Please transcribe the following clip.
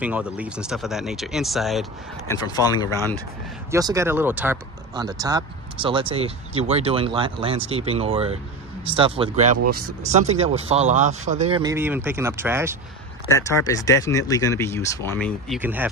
All the leaves and stuff of that nature inside and from falling around. You also got a little tarp on the top. So let's say you were doing landscaping or stuff with gravel, something that would fall off of there, maybe even picking up trash. That tarp is definitely going to be useful. I mean, you can have